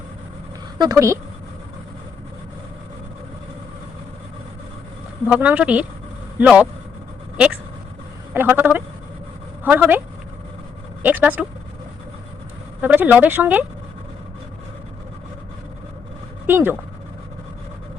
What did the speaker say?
তো ধরি ভগ্নাংশটির লব এক্স, তাহলে হর কত হবে? হর হবে x plus 2। তারপরে আছে লবের সঙ্গে 3 যোগ।